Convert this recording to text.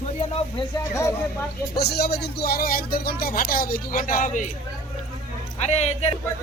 বসে যাবে কিন্তু আরো 1-1.5 ঘন্টা ভাটা হবে, 2 ঘন্টা হবে। আরে এদের।